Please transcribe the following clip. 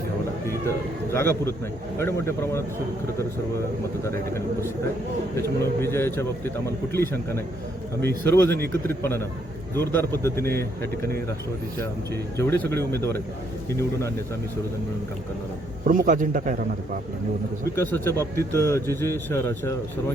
घ्यावं लागते, इथं जागा पुरत नाही. एवढ्या मोठ्या प्रमाणात खरं तर सर्व मतदार या ठिकाणी उपस्थित आहेत. त्याच्यामुळं विजयाच्या बाबतीत आम्हाला कुठलीही शंका नाही. आम्ही सर्वजण एकत्रितपणानं जोरदार पद्धतीने या ठिकाणी राष्ट्रवादीच्या आमचे जेवढे सगळे उमेदवार आहेत, हे निवडून आणण्याचं आम्ही सर्वजण मिळून काम करणार आहोत. प्रमुख अजेंडा काय राहणार आहे आपला निवडणुकीचा? विकासाच्या बाबतीत जे जे शहराच्या सर्व.